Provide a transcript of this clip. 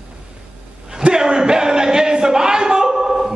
They're rebelling against the Bible.